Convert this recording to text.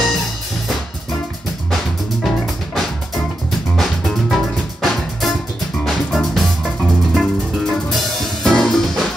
(no speech)